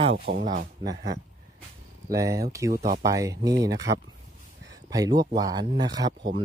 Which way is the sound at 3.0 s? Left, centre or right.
Centre.